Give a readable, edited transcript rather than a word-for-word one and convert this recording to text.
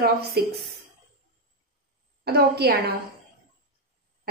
Of 6. അത് ഓക്കെയാണോ?